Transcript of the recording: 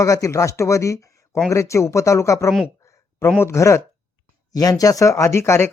विभागातील राष्ट्रवादी काँग्रेसचे उपतालुका प्रमुख प्रमोद घरत यांच्यासह आदी.